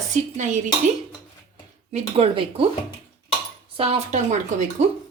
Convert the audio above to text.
ಹಸಿಟ್ಟನ್ನ ಈ ರೀತಿ ಮಿದ್ಕೊಳ್ಬೇಕು, ಸಾಫ್ಟಾಗಿ ಮಾಡ್ಕೋಬೇಕು.